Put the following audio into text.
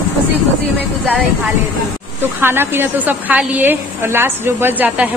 खुशी खुशी में कुछ ज़्यादा ही खा लेती हूँ। तो खाना पीना तो सब खा लिए और लास्ट जो बच जाता है।